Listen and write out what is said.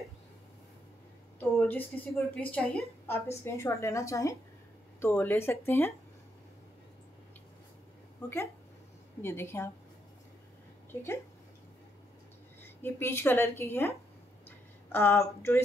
तो जिस किसी को पीस चाहिए आप स्क्रीनशॉट लेना चाहें तो ले सकते हैं। ओके, ये देखें आप, ठीक है, ये पीच कलर की है। जो।